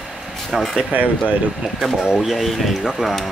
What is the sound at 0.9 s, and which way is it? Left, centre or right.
Speech, right.